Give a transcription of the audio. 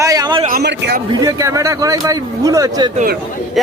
ভাই আমার আমার ভিডিও ক্যামেরা করাই ভাই ভুল হচ্ছে তোর।